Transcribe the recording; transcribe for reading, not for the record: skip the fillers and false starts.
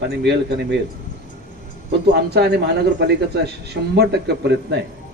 पाणी मिळेल का नाही मिळेल, परंतु आमचा आणि महानगरपालिकेचा 100% प्रयत्न आहे.